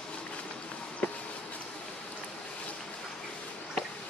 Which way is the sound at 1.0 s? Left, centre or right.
Left.